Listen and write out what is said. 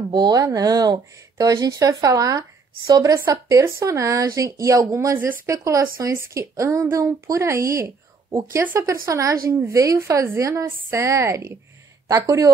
Boa, não. Então a gente vai falar sobre essa personagem e algumas especulações que andam por aí. O que essa personagem veio fazer na série? Tá curioso?